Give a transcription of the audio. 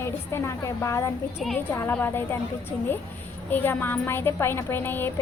ఏడిస్తే నాకు బాధ అనిపించింది, చాలా బాధ అయితే అనిపించింది. ఇక మా అమ్మ అయితే పైన పైన.